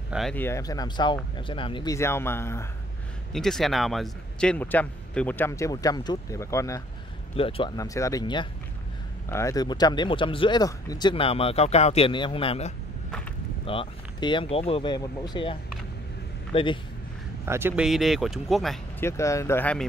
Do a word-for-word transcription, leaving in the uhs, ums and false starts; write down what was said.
Đấy thì em sẽ làm sau, em sẽ làm những video mà những chiếc xe nào mà trên một trăm, từ một trăm trên một trăm một chút để bà con lựa chọn làm xe gia đình nhé. Đấy, từ một trăm đến một trăm rưỡi thôi, những chiếc nào mà cao cao tiền thì em không làm nữa. Đó, thì em có vừa về một mẫu xe đây đi, à, chiếc bê i đê của Trung Quốc này, chiếc đời hai mười.